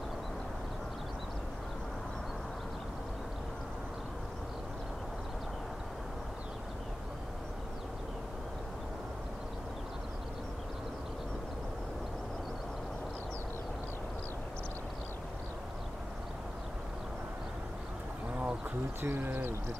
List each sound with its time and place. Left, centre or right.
18.9 s speech: right